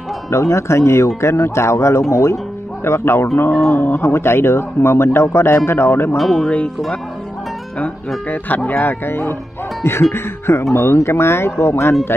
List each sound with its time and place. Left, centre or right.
0.3 s speech: left
3.3 s speech: left
6.1 s speech: centre
8.3 s speech: left
8.7 s speech: left